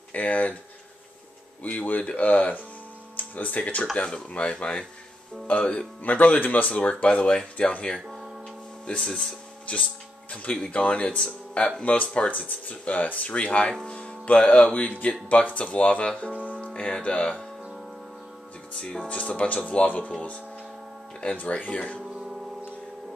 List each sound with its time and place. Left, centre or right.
0.1 s speech: left
1.6 s speech: left
3.9 s speech: left
9.0 s speech: centre
9.7 s speech: left
13.8 s music: left
14.7 s speech: left
18.7 s speech: left
21.4 s speech: left